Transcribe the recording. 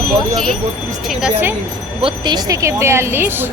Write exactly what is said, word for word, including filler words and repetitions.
Body হবে বত্রিশ। ঠিক আছে, বত্রিশ থেকে বিয়াল্লিশ।